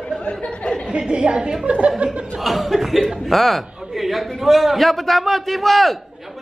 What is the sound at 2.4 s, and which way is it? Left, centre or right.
A man's voice, centre.